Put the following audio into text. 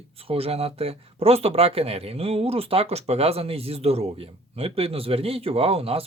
Схоже на те. Просто брак енергії. Ну і Урус також пов'язаний зі здоров'ям. Ну, відповідно, зверніть увагу на